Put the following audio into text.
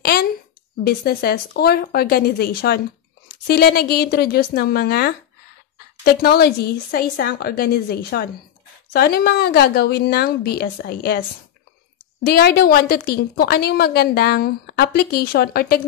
And businesses or organization. Sila nag introduce ng mga technology sa isang organization. So, ano yung mga gagawin ng BSIS? They are the one to think kung ano yung magandang application or technology.